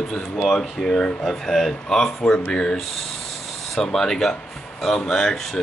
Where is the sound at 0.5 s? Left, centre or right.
Centre.